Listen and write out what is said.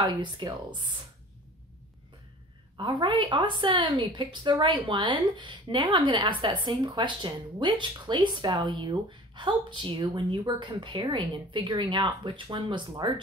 Value skills. All right, awesome. You picked the right one. Now I'm going to ask that same question. Which place value helped you when you were comparing and figuring out which one was larger?